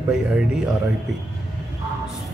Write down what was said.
By ID or IP.